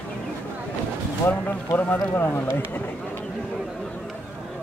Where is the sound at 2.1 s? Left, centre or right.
Left.